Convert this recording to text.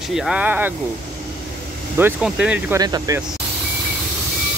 Thiago. Dois containers de 40 pés.